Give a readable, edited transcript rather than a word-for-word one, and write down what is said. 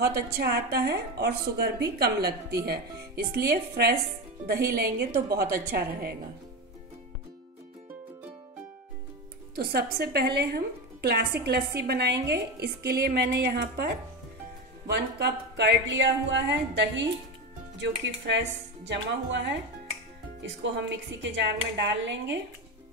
बहुत अच्छा आता है और शुगर भी कम लगती है, इसलिए फ्रेश दही लेंगे तो बहुत अच्छा रहेगा। तो सबसे पहले हम क्लासिक लस्सी बनाएंगे। इसके लिए मैंने यहाँ पर 1 कप कर्ड लिया हुआ है, दही जो कि फ्रेश जमा हुआ है। इसको हम मिक्सी के जार में डाल लेंगे।